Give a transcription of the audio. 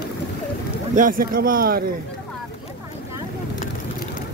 Ya se acabaron.